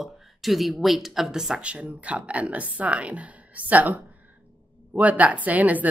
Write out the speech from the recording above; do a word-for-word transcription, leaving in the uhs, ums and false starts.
to the weight of the suction cup and the sign. So what that's saying is that